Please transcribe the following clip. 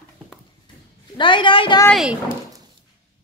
Đây, đây, đây.